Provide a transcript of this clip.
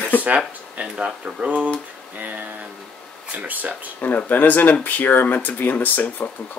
Intercept and Dr. Rogue and Intercept. And a Benezin and Pure are meant to be in the same fucking